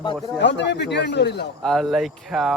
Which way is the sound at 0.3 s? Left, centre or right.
Left.